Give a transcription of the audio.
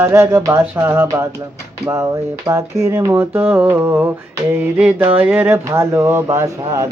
এক বাসা বাঁধলাম বাউই পাখির মতো, এই হৃদয়ের ভালোবাসা।